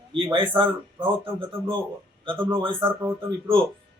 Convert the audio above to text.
ఈ వైఎస్ఆర్ ప్రభుత్వం గతంలో వైఎస్ఆర్ ప్రభుత్వం ఇప్పుడు.